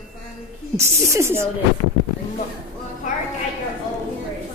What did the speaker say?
Notice. Park at your own risk.